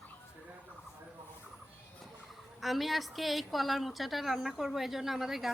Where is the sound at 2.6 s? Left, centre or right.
Centre.